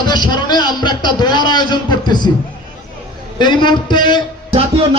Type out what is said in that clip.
তাদের স্মরণে আমরা একটা দোয়ার আয়োজন করতেছি। এই মুহূর্তে জাতীয়।